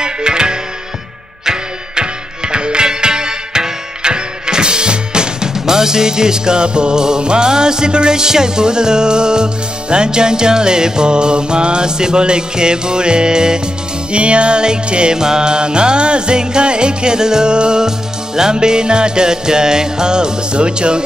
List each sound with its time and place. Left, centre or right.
0.0 s music: right
14.1 s music: right